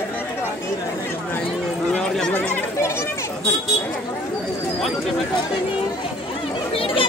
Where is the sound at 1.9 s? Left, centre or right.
Centre.